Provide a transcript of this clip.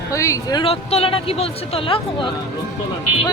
ওই রথতলা না কি বলছে তলা?